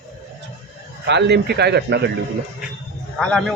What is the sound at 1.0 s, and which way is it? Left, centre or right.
Speech, right.